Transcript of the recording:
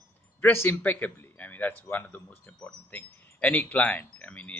Dress impeccably. I mean, that's one of the most important things. Any client, I mean,